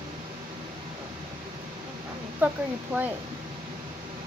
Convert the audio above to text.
What the fuck are you playing?